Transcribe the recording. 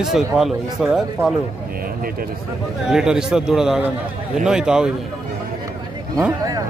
ఇస్తుంది పాలు? ఇస్తుందా పాలు? లీటర్ ఇస్తుంది. లీటర్ ఇస్తుంది దూడ తాగంగా. ఎన్నో తావు ఇది?